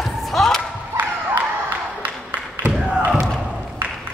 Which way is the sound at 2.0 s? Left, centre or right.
Right.